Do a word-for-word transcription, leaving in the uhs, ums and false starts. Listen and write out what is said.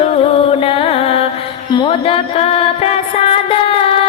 Modak Prasad.